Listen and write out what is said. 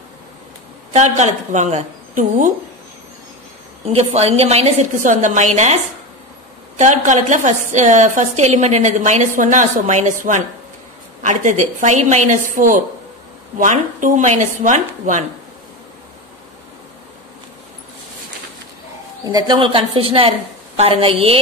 Third காலத்துக்கு வாங்க. 2, இங்க மைனஸ் இருக்கு, ஸோ அந்த மைனஸ். தேர்ட் காலத்துல ஃபர்ஸ்ட் எலிமெண்ட் என்னது? -1, ஸோ -1. அடுத்தது 5 - 4 1, 2 - 1 1. இந்த இடத்துல உங்களுக்கு கன்ஃபியூஷனா பாருங்க. ஏ.